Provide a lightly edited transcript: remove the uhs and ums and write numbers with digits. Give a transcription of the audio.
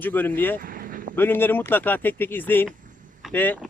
Bölüm diye. Bölümleri mutlaka tek tek izleyin ve